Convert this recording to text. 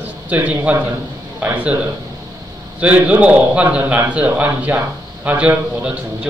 最近换成白色的，所以如果我换成蓝色，我按一下，它就我的图就。